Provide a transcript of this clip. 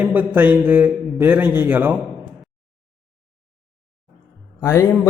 55 பீரங்கிகளும் 50.